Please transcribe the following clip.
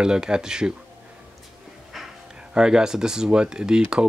Look at the shoe. Alright guys, so this is what the